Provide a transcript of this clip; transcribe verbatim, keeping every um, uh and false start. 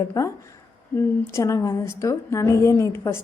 ಸ್ವಲ್ಪ ಚೆನ್ನಾಗಿ ಅನ್ನಿಸ್ತು ನನಗೇನು ಇದು ಫಸ್ಟ್.